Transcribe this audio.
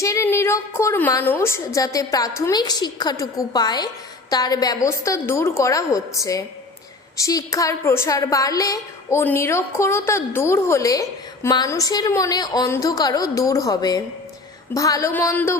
দেশের নিরক্ষর মানুষ যাতে প্রাথমিক শিক্ষাটুকু পায় তার ব্যবস্থা দূর করা হচ্ছে। শিক্ষার প্রসার বাড়লে ও নিরক্ষরতা দূর হলে মানুষের মনে অন্ধকারও দূর হবে। ভালো মন্দ।